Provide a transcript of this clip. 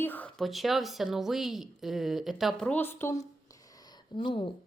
Почався новий етап росту. Ну,